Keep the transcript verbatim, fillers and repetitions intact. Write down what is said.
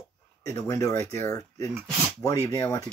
in the window right there. And one evening I went to